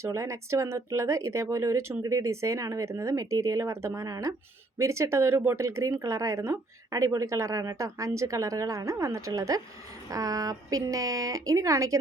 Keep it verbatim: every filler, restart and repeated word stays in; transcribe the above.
Next വന്നിട്ടുള്ളത് ഇതേപോലെ ഒരു ചുങ്കിടി ഡിസൈനാണ് വരുന്നത്. മെറ്റീരിയൽ വർദ്ധമാനാണ്. വിരിച്ചിട്ടതൊരു bottle green കളറായിരുന്നു. അടിപൊളി കളറാണ് കേട്ടോ. അഞ്ച് കളറുകളാണ് വന്നിട്ടുള്ളത്. പിന്നെ ഇനി കാണിക്കുന്ന.